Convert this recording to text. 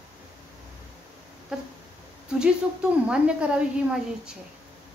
तर तुझी चूक तू मान्य करावी ही माझी इच्छा आहे.